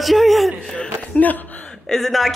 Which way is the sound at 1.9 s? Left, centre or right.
Centre.